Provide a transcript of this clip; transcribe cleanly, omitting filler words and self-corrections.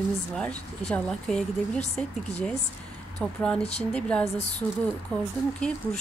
Var. İnşallah köye gidebilirsek dikeceğiz. Toprağın içinde biraz da sulu koydum ki.